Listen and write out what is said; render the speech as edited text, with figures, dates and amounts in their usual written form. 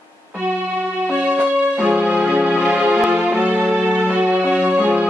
(no speech)